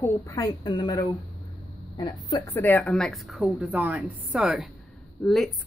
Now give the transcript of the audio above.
Pour paint in the middle and it flicks it out and makes cool designs. So let's